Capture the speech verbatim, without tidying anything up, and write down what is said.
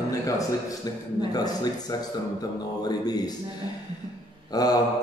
Nekāds slikts, ne, nekāds slikts seks tam, tam nav arī bijis. Nē. Uh,